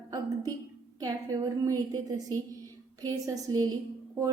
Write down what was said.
अगदी कॅफेवर मिळते तशी फेस असलेली.